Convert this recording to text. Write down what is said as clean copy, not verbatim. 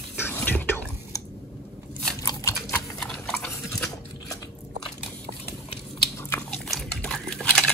Gentle.